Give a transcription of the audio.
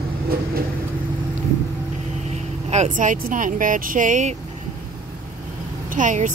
Outside's not in bad shape. Tires